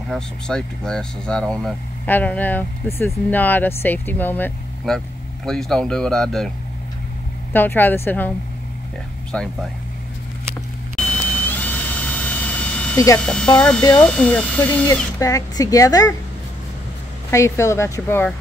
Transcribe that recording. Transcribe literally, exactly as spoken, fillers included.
I have some safety glasses, I don't know. I don't know. This is not a safety moment. No, please don't do what I do. Don't try this at home. Yeah, same thing. We got the bar built and we're putting it back together. How you feel about your bar?